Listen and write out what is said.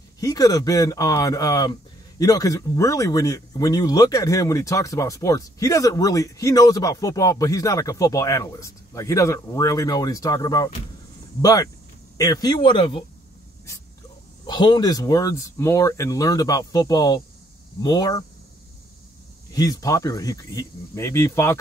He could have been on, you know, because really when you look at him, when he talks about sports, he doesn't really, he knows about football, but he's not like a football analyst. Like, he doesn't really know what he's talking about. But if he would have honed his words more and learned about football more, he's popular. He maybe Fox.